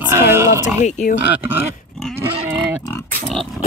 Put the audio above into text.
I love to hate you.